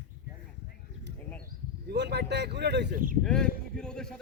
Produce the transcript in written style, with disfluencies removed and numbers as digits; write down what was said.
জীবন বাইকটা একুরেট হইছে।